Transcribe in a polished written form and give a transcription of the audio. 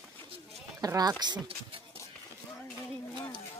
Rocks.